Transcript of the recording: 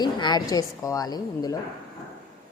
Add చేసుకోవాలి ఇందులో.